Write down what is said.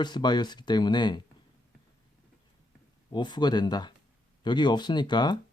바이어스이기 때문에 off가 된다. 여기가 없으니까.